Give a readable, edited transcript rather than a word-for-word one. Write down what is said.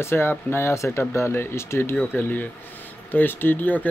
जैसे आप नया सेटअप डालें स्टूडियो के लिए, तो स्टूडियो के।